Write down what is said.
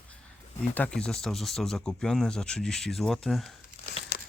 I taki zestaw został zakupiony za 30 zł.